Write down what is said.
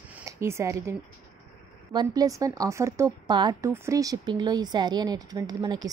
ఈ శారీ 1+1 ఆఫర్తో పాటు ఫ్రీ షిప్పింగ్లో ఈ శారీ అనేటటువంటిది మనకి.